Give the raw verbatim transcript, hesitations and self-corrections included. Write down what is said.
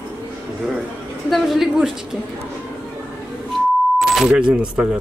Убирай. Там же лягушечки. Магазин на столе.